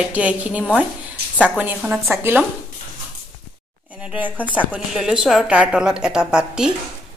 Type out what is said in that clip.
এতিয়া এইখিনি মই চাকনি এখনত চাকি ল'ম। এনেদৰে এখন চাকনি লৈ লৈছোঁ আৰু তাৰ তলত এটা বাতি।